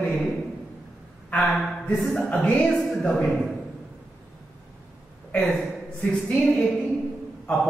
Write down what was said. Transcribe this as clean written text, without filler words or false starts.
And this is against the wind is 1680 upon.